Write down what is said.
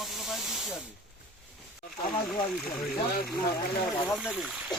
আবার জল দেবে।